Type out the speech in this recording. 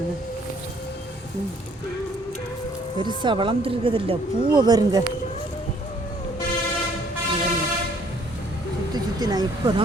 பெருசாக வளர்ந்துருக்குது இல்லை, பூவை வருங்க. சுற்றி சுற்றி நான் இப்போ தான்.